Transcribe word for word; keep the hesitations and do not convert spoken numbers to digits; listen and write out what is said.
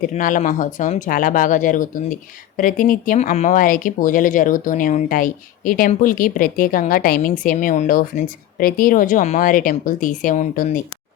తిరునాళ్ళ మహోత్సవం చాలా బాగా జరుగుతుంది. ప్రతినిత్యం అమ్మవారికి పూజలు జరుగుతూనే ఉంటాయి. ఈ టెంపుల్కి ప్రత్యేకంగా టైమింగ్స్ ఏమీ ఉండవు ఫ్రెండ్స్. ప్రతిరోజు అమ్మవారి టెంపుల్ తీసే ఉంటుంది.